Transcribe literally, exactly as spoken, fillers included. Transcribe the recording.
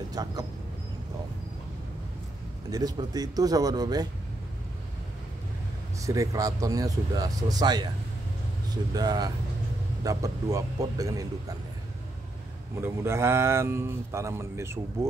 Cakep. Tuh. Nah, jadi seperti itu sahabat Babe. Sirih keratonnya sudah selesai ya. Sudah dapat dua pot dengan indukannya. Mudah-mudahan tanaman ini subur.